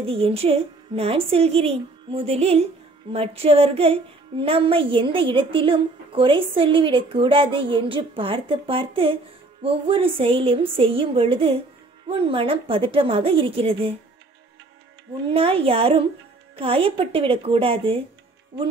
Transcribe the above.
என்று நான் சொல்கிறேன். முதலில் மற்றவர்கள் நம்மை எந்த இடத்திலும் குறை சொல்லிவிடக் கூடாது என்று பார்த்து பார்த்து ஒவ்வொரு செயலும் செய்யும் பொழுது உன் மனம் பதட்டமாக இருக்கிறது. உன்னால் யாரும் காயப்பட்டுவிடக்கூடாது. உன்